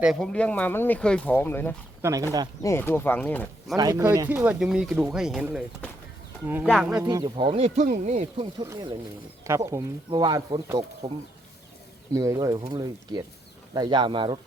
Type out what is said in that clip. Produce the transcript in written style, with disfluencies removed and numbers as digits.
แต่ผมเลี้ยงมามันไม่เคยผอมเลยนะ ตัวไหนคุณตา นี่ตัวฝั่งนี่นะมันไม่เคยที่ว่าจะมีกระดูกให้เห็นเลย ยากนะที่จะผอมนี่พึ่งชุดนี้เลยนี่ ครับผม เมื่อวานฝนตกผมเหนื่อยด้วย ผมเลยเกลียดได้หญ้ามารถ